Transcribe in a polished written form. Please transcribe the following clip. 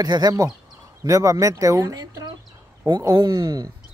Si hacemos nuevamente un.